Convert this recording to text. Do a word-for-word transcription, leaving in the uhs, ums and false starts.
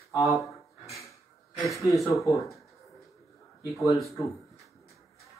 Of H two S O four equals to.